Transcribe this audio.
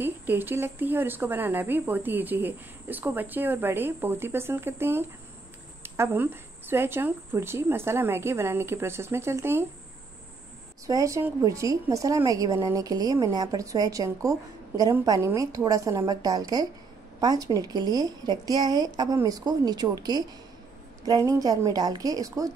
Tasty लगती है और इसको बनाना भी बहुत ही ईजी है। इसको बच्चे और बड़े बहुत ही पसंद करते हैं। अब हम सोया चंक भुर्जी मसाला मैगी बनाने के प्रोसेस में चलते हैं। सोया चंक भुर्जी मसाला मैगी बनाने के लिए मैंने यहाँ पर सोया चंक को गर्म पानी में थोड़ा सा नमक डालकर 5 मिनट के लिए रख दिया है। अब हम इसको निचोड़ के ग्राइंडिंग जार में डाल के इसको